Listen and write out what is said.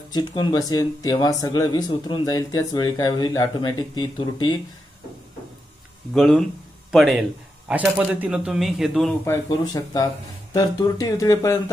चिटकून बसेल तेव्हा सगळं विष उतरून जाईल. त्याच वेळी काय होईल, ऑटोमॅटिक ती तुरटी गळून पडेल. अशा पद्धतीनं तुम्ही हे दोन उपाय करू शकता. तर तुरटी वितळेपर्यंत.